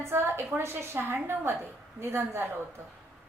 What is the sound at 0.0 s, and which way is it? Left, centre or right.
A woman's voice, right.